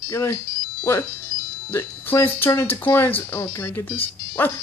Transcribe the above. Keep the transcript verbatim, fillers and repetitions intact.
Can I? What? The plants turn into coins. Oh, can I get this? What?